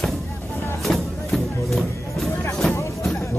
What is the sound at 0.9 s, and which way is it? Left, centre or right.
Music, centre.